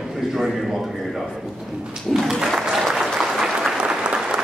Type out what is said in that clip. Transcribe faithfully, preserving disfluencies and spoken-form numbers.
Please join me in welcoming Adafo.